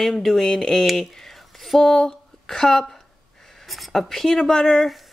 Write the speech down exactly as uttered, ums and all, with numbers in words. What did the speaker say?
I am doing a full cup of peanut butter.